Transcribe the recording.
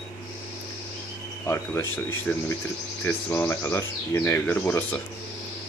Arkadaşlar işlerini bitirip teslim alana kadar yeni evleri burası.